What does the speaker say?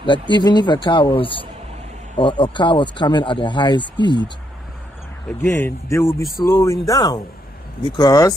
That even if a car was coming at a high speed, again, they will be slowing down because